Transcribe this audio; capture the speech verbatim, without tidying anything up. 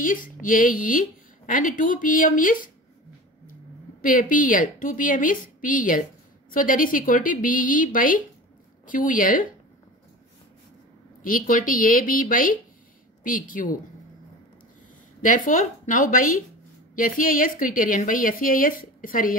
Is A E and two P M is P L. two P M is P L. So that is equal to B E by Q L equal to A B by P Q. Therefore, now by S A S criterion, by S A S, sorry,